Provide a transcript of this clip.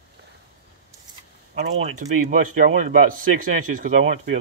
I don't want it to be much there. I want it about 6 inches because I want it to be a